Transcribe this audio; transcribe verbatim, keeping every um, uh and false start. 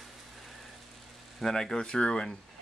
And then I go through and